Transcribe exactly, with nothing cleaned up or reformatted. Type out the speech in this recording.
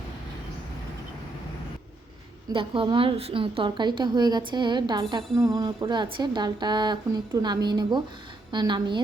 দেখো আমার তরকারিটা হয়ে গেছে, ডালটা এখনও উনুনের উপরে আছে, ডালটা এখন একটু নামিয়ে নেব। নামিয়ে।